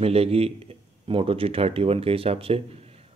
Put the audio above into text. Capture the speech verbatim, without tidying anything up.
मिलेगी मोटो जी thirty one के हिसाब से।